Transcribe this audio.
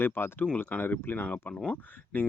பார்த்துட்டு உங்களுக்கான ரிப்ளை நாங்கள் பண்ணுவோம். நீங்கள்.